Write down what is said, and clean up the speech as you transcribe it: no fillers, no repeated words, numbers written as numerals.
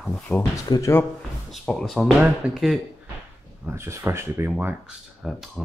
On the floor, that's a good job. Spotless on there, thank you. And that's just freshly been waxed.